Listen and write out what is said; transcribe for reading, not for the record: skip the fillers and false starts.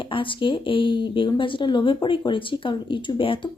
আজকে এই বেগুন ভাজাটা লোভে পড়েই করেছি, কারণ ইউটিউবে এত